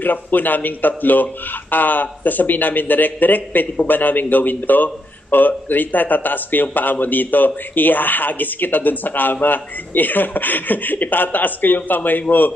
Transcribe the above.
Po naming tatlo, sasabihin namin, "Direk, Direk, pwede po ba namin gawin to? O, Rita, tataas ko yung paa mo dito. Ihahagis kita dun sa kama. Itataas ko yung kamay mo."